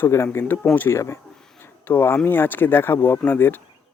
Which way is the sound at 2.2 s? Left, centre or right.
Left.